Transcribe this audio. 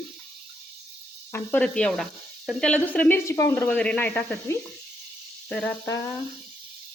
आणि परत एवढा. पण त्याला दुसरं मिरची पावडर वगैरे नाही टाकत मी. तर आता.